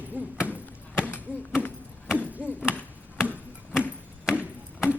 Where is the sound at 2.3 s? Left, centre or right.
Right.